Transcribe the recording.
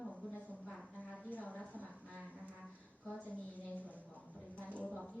ของคุณสมบัตินะคะที่เรารับสมัครมานะคะ ก็จะมีในส่วนของผลิตภัณฑ์โอท็อปที่